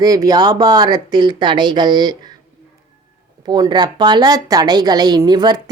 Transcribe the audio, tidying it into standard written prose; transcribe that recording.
வியாபாரத்தில் தடைகள் போன்ற பல தடைகளை நிவர்த்தி.